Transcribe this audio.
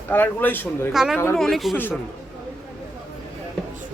কালারগুলোই সুন্দর, কালারগুলো অনেক সুন্দর। খুবই সুন্দর।